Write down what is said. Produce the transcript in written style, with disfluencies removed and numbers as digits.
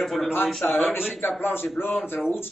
Búin að panta auglýsingapláss í blöðunum til að.